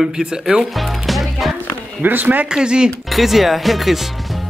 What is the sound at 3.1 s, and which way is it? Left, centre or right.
Speech, centre.